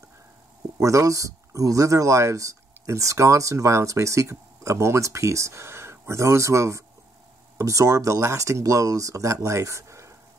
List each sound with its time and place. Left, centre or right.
0.7 s speech: right